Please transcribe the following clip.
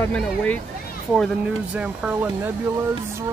Minute wait for the new Zamperla Nebulas.